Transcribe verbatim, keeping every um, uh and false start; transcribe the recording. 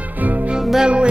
But when